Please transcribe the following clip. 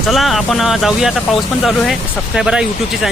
चला, आपण जाऊया आता, पाऊस पण चालू आहे. सबस्क्रायबर आहे यूट्यूबचे.